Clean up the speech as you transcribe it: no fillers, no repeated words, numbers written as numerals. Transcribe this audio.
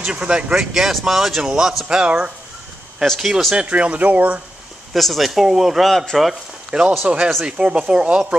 For that great gas mileage and lots of power. Has keyless entry on the door. This is a four-wheel drive truck. It also has the 4x4 off-road.